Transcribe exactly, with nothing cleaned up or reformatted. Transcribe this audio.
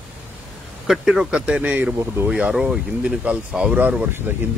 ಕಟ್ಟಿರೋ ಕಥೆನೇ ಇರಬಹುದು. ಯಾರೋ ಹಿಂದಿನ ಕಾಲ ಸಾವಿರಾರು ವರ್ಷದ ಹಿಂದಿನ.